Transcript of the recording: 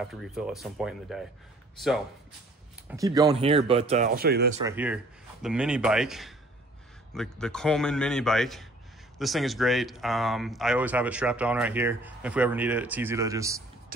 Have to refill at some point in the day. So I'll keep going here, but I'll show you this right here. The mini bike, the Coleman mini bike. This thing is great. I always have it strapped on right here. If we ever need it, it's easy to just